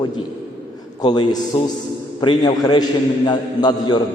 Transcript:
Подій, коли Ісус прийняв хрещення над Йорданом.